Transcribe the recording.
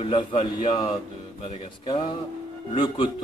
La Valia de Madagascar, le coton.